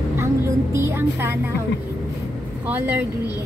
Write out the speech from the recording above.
Ang luntiang tanawin, color green.